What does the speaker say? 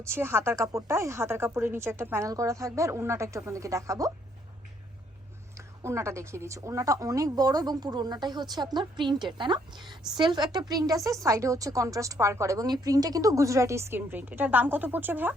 হচ্ছে হাতার কাপড়টা, এই হাতার কাপড়ের নিচে একটা প্যানেল করা থাকবে। আর ওড়নাটা একটু আপনাদেরকে দেখাবো, ওড়নাটা দেখিয়ে দিচ্ছি। ওড়নাটা অনেক বড় এবং পুরো ওড়নাটাই হচ্ছে আপনার প্রিন্টের, তাই না? সেলফ একটা প্রিন্ট আছে, সাইডে হচ্ছে কন্ট্রাস্ট পার করে, এবং এই প্রিন্টটা কিন্তু গুজরাটি স্কিন প্রিন্ট। এটার দাম কত পড়ছে ভাইয়া?